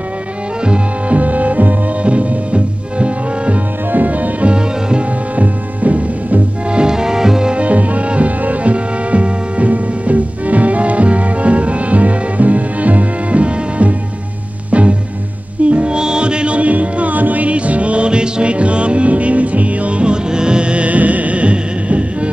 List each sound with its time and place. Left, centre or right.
0.7 s music: right
5.3 s music: right
7.6 s music: right